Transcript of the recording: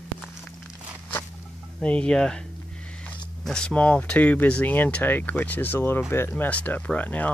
The small tube is the intake, which is a little bit messed up right now.